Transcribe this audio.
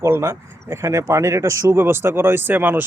Call না, এখানে পানির একটা সুব্যবস্থা করা হয়েছে। মানুষ।